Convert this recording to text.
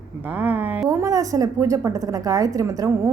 பாய். கோமாதா சிலை பூஜை பண்ணுறதுக்கான காயத்ரி மந்திரம்.